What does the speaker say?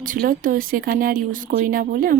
ছিল, তো সেখানে আর ইউজ করি না বলে।